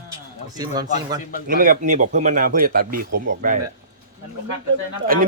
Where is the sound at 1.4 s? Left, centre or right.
Right.